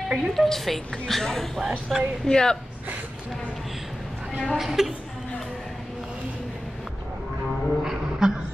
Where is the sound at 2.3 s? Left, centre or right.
Centre.